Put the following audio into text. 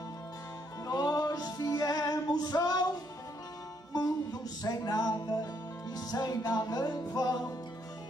Nós viemos ao mundo sem nada e sem nada vamos.